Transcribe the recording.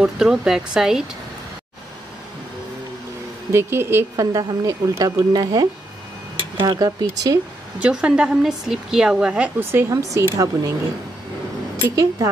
Fourth row back side. देखिए एक फंदा हमने उल्टा बुनना है, धागा पीछे, जो फंदा हमने स्लिप किया हुआ है उसे हम सीधा बुनेंगे, ठीक है।